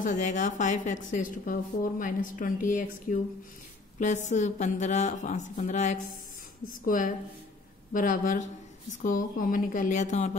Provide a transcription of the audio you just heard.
आ जाएगा 5x raise to power 4 minus 20x cube plus 15 5 15 x square बराबर, इसको common निकाल लिया तो हमारे।